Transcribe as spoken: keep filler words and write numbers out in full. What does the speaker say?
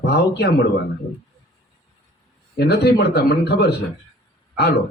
ભાવ ક્યાં મળવાના? એ નથી મળતા, મને ખબર છે. હાલો.